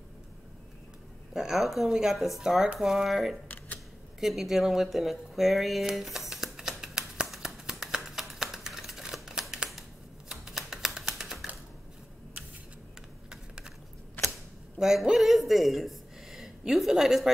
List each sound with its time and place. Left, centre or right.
1.3 s speech: centre
3.4 s camera: left
4.2 s a sound: centre
13.3 s typing: centre
14.2 s camera: left
14.8 s speech: centre